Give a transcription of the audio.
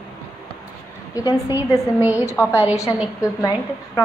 You can see this image of aeration equipment.